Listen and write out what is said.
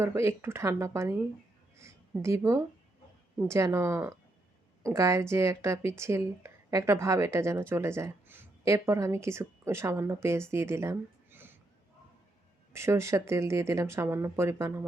একটু ঠান্ডা পানি দিব, যেন গায়ের যে একটা পিচ্ছিল একটা ভাব এটা যেন চলে যায়। এরপর আমি কিছু সামান্য পেঁয়াজ দিয়ে দিলাম, সরিষার তেল দিয়ে দিলাম সামান্য পরিমাণ।